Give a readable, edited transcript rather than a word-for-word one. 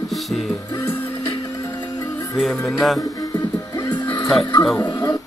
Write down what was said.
Shit. Feel me now? Cut though.